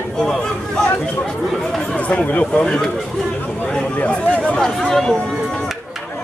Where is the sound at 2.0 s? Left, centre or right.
Centre.